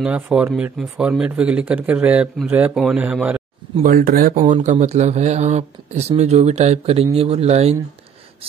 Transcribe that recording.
Format में, format पे click करके रैप ऑन है हमारा। But rap on का मतलब है आप इसमें जो भी टाइप करेंगे वो लाइन।